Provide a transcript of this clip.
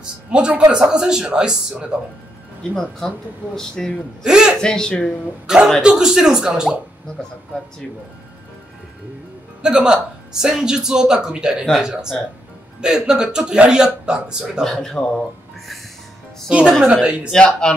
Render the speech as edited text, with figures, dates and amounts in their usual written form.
もちろん彼サッカー選手じゃないっすよね、多分。今監督をしているんです。え？選手監督してるんですか、あの人。なんかサッカーチームを。なんかまあ戦術オタクみたいなイメージなんですよ。で、なんかちょっとやり合ったんですよね、多分。言いたくなかったらいいです。いや、